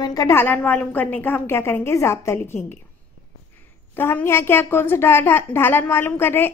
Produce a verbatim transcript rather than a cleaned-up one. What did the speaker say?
का ढालान मालूम करने का हम क्या करेंगे, ज़ाब्ता लिखेंगे। तो हम यहाँ क्या कौन सा ढालान मालूम कर रहे हैं?